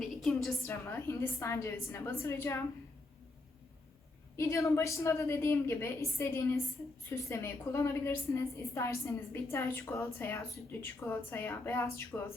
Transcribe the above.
İkinci sıramı Hindistan cevizine batıracağım. Videonun başında da dediğim gibi istediğiniz süslemeyi kullanabilirsiniz. İsterseniz bitter çikolataya, sütlü çikolataya, beyaz çikolataya.